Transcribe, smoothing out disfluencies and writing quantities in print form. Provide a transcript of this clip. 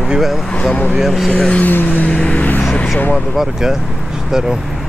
Zamówiłem sobie szybszą ładowarkę 4.